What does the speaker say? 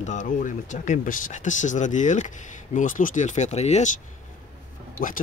ضروري من التعقيم باش حتى الشجرة ديالك ما يوصلوش ديال الفطريات وحتى.